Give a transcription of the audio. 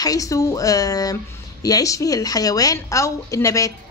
حيث يعيش فيه الحيوان أو النبات.